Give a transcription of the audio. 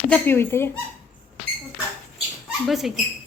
जा पिऊ इथे, ये. बस इथे.